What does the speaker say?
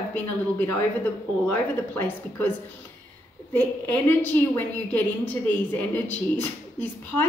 I've been a little bit all over the place, because the energy, when you get into these energies, these